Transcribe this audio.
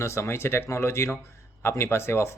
સમય છે ટેકનોલોજીનો. આપની પાસે એવા.